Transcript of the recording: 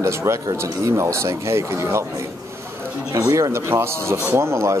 Us records and emails saying, hey, can you help me? And we are in the process of formalizing.